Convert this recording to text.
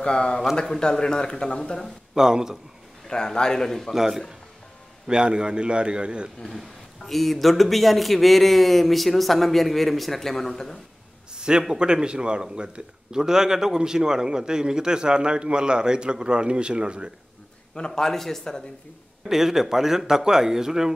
ఒక 100 quintal 200 quintal అమ్ముతారా? అమ్ముతాం. లారీలో? లారీ, వ్యాన్ కానీ లారీ కానీ. ఈ దొడ్డు బియ్యానికి వేరే మిషన్, సన్నం బియ్యానికి వేరే మిషన్ అట్లా ఏమైనా ఉంటుందా? సేమ్ ఒకటే మిషన్ వాడడం అంతే. దొడ్డు దానికంటే ఒక మిషన్ వాడడం అంతే. మిగతా సన్న వీటికి మళ్ళీ రైతులకు అన్ని మిషన్లు నడుచుడే. ఏమైనా పాలిష్ చేస్తారా దీనికి? అంటే వేసుడే, పాలిష్ అంటే తక్కువ వేసుడే.